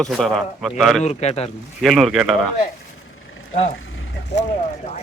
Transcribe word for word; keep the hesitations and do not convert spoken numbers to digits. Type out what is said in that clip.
சொல்கிறாரா பத்தாறு? எழுநூறு கேட்டாருங்க. எழுநூறு கேட்டாரா?